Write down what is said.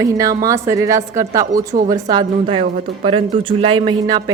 મહિનામાં સરેરાશ કરતાં ઓછો વરસાદ નોંધાયો હતો, પરંતુ જુલાઈ મહિના.